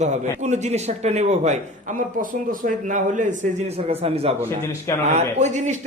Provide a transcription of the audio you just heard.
হবে। কোন জিনিস একটা নেবো ভাই, আমার পছন্দ সহিত না হলে সেই জিনিসের কাছে আমি যাব না। সে জিনিস কেন নেবে? আর ওই জিনিসটা।